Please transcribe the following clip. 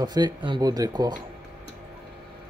Ça fait un beau décor.